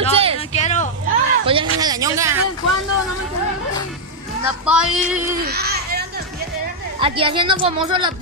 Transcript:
No, no quiero. Pues ya se la ñonga. ¿Cuándo? No me Aquí haciendo famoso la.